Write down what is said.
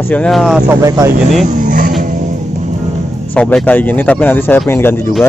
Hasilnya sobek kayak gini, sobek kayak gini, tapi nanti saya pengen ganti juga.